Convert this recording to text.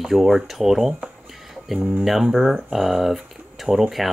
Your total, the number of total calories.